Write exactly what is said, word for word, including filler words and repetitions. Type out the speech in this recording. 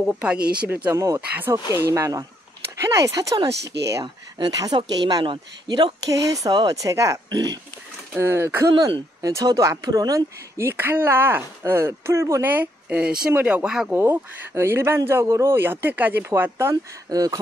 곱하기 이십일 점 오 다섯 개 이만 원. 하나에 사천 원씩이에요. 다섯 개 이만 원. 이렇게 해서 제가 어, 금은 저도 앞으로는 이 칼라, 어, 풀분에 심으려고 하고, 어, 일반적으로 여태까지 보았던, 어,